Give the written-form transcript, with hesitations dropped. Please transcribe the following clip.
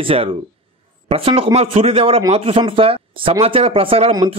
చేశారు. ప్రసన్న కుమార్ సూర్యదేవర మాతృ సంస్థ సమాచార ప్రసారాల మంత్రి.